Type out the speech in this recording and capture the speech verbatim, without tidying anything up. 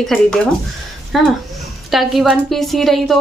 खरीदे हूँ, है ना, ताकि वन पीस ही रही तो।